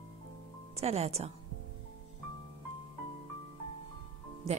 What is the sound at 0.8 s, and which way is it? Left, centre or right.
Speech, right.